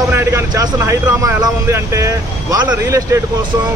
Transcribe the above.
నాయుడు గారిని చేస్తున్న హైడ్రామా ఎలా ఉంది అంటే వాళ్ళ రియల్ ఎస్టేట్ కోసం,